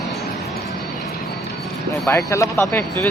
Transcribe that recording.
Bike চালাবো তাতে।